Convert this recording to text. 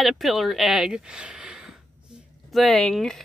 Caterpillar egg thing.